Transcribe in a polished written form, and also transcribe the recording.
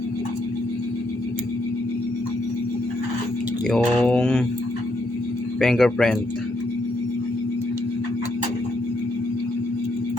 Yung fingerprint.